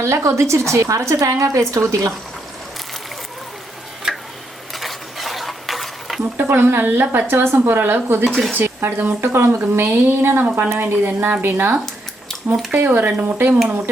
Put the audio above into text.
நல்லா கொதிச்சிருச்சு. அரைச்ச தேங்காய் பேஸ்ட்டை ஊற்றிக்கலாம். முட்டை குழம்பு நல்லா பச்சை வாசம் போகிற அளவுக்கு கொதிச்சிருச்சு. அடுத்து முட்டை குழம்புக்கு மெயினாக நம்ம பண்ண வேண்டியது என்ன அப்படின்னா, முட்டையை ஒரு 2 முட்டையை 3 முட்டை.